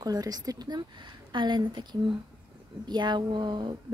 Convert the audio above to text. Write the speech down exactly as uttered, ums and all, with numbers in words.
Kolorystycznym, ale na takim biało.